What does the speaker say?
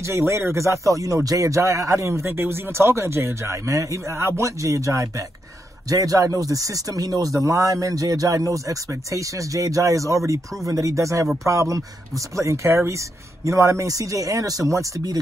Later because I thought, you know, Jay Ajayi, I didn't even think they was even talking to Jay Ajayi, man. I want Jay Ajayi back. Jay Ajayi knows the system. He knows the linemen. Jay Ajayi knows expectations. Jay Ajayi has already proven that he doesn't have a problem with splitting carries. You know what I mean? CJ Anderson wants to be the